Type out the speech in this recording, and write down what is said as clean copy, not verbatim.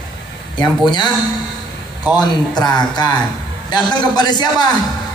Yang punya kontrakan. Datang kepada siapa?